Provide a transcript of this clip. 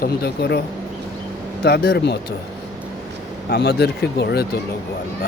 পছন্দ করো, তাদের মতো আমাদেরকে গড়ে তোলো গো আল্লাহ।